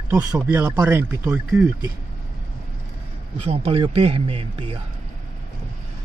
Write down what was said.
Tossa on vielä parempi toi kyyti, kun se on paljon pehmeämpi.